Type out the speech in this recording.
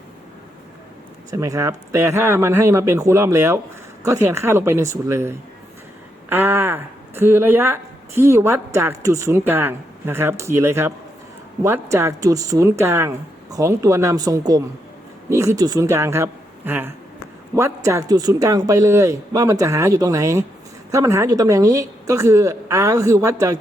ใช่ไหมครับ แต่ถ้ามันให้มาเป็นคูลอมแล้ว ก็แทนค่าลงไปในสูตรเลย R คือระยะที่วัดจากจุดศูนย์กลางนะครับ ขีดเลยครับ วัดจากจุดศูนย์กลางของตัวนำทรงกลม นี่คือจุดศูนย์กลางครับ วัดจากจุดศูนย์กลางออกไปเลย ว่ามันจะหาอยู่ตรงไหน ถ้ามันหาอยู่ตำแหน่งนี้ก็คือ R ก็คือวัดจาก